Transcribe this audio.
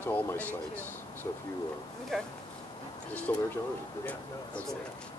To all my sites. So if you Okay. Is it still there, John? Or is it Yeah, no, it's still there.